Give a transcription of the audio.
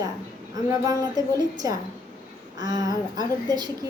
আমরা বাংলাতে বলি চা, আর আরব দেশে কি?